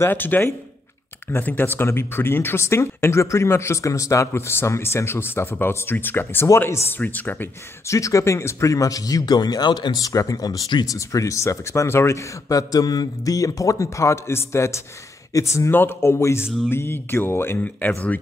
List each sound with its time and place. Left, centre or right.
0.0 s speech: left
4.3 s speech: left
7.8 s speech: left
10.9 s speech: left
15.7 s speech: left
17.6 s speech: left